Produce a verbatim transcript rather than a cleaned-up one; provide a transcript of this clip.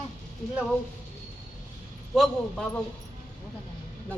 ಇಲ್ಲ, ಹೋಗು ಹೋಗು, ಬಾ, ಹೋಗು.